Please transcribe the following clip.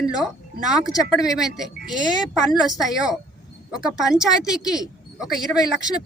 లో నాకు చెప్పడం ఏమైతే ఏ పనులు వస్తాయో ఒక పంచాయతీకి ఒక 20 లక్షలు.